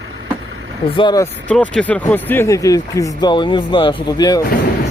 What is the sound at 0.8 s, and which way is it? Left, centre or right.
Speech, left.